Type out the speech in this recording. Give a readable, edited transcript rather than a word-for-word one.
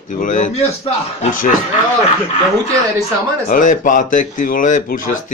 Ty vole, Do města. 5:30. Jo, do hutě, ne, když sama. Ale je pátek, ty vole, 5:30.